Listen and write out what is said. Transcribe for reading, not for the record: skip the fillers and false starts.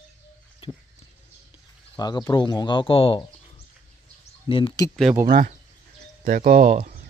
ชุด ฝากระโปรงของเขาก็ เนียนกิ๊กเลยผมนะ แต่ก็